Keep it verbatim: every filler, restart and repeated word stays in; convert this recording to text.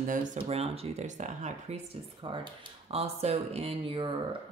Those around you. There's that High Priestess card. Also in your